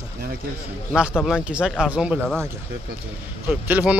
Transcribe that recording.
Yana kelishamiz. Naqda bilan kelsak arzon bo'ladi aka. Xo'p, telefon.